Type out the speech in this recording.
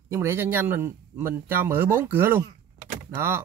Nhưng mà để cho nhanh mình cho mở 4 cửa luôn. Đó.